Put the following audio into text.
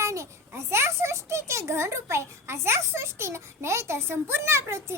अशा सृष्टीचे गहन रूप आहे. अशा सृष्टीनं नव्हे तर संपूर्ण पृथ्वी.